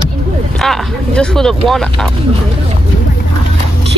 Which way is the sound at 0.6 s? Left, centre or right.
Centre.